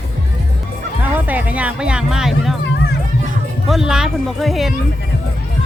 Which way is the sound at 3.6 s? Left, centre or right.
Centre.